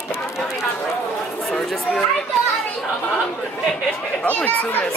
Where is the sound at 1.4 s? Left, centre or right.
Centre.